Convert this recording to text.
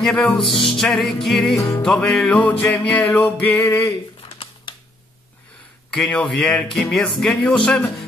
Nie był szczery giri, to by ludzie mnie lubili. Kynio wielkim jest geniuszem.